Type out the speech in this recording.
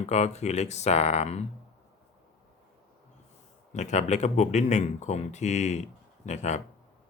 ก็คือเลข3นะครับ แล้วก็บวกด้วย1คงที่นะครับ